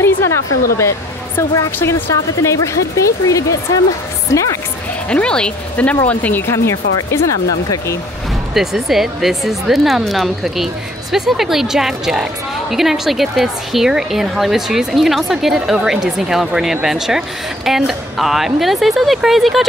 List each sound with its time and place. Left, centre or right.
0.0 s speech: left
5.1 s speech: centre
6.5 s speech: left
8.5 s speech: centre